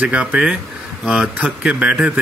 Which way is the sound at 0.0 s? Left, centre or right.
Centre.